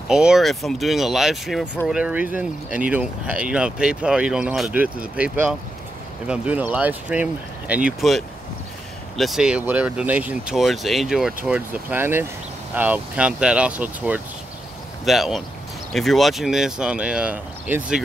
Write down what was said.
Or if I'm doing a live stream for whatever reason and you don't have PayPal or you don't know how to do it through the PayPal, if I'm doing a live stream and you put, let's say, whatever donation towards Angel or towards the planet, I'll count that also towards that one. If you're watching this on Instagram,